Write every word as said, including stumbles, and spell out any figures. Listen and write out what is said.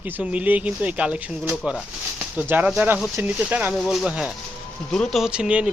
কিছু মিলিয়ে কিন্তু এই কালেকশনগুলো করা। তো যারা যারা হচ্ছে নিতে চান, আমি বলবো হ্যাঁ, দ্রুত হচ্ছে নিয়ে।